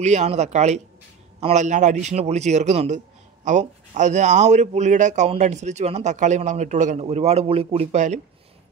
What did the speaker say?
പുളിയാണ് തക്കാളി. നമ്മളല്ലാണ്ട് അഡീഷണൽ പുളി ചേർക്കുന്നുണ്ട്. അപ്പം അത് ആ ഒരു പുളിയുടെ കൗണ്ട് അനുസരിച്ച് വേണം തക്കാളിയും കൂടെ നമ്മൾ ഇട്ട് കൊടുക്കേണ്ടത്. ഒരുപാട് പുളി കൂടിപ്പോയാലും.